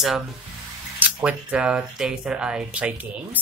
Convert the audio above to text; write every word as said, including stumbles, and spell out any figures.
Um, with the days that I play games.